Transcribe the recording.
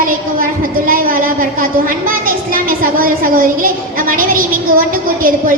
அலைக்கும் வரஹ்மத்துல்லாஹி வபரகாத்துஹு. அன்பார்ந்த இஸ்லாமிய சகோதர சகோதரிகளே, நம் அனைவரையும் இங்கு ஒன்று கூட்டியது போல்.